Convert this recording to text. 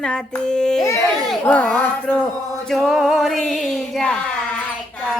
નથી. વસ્ત્રો ચોરી જાય.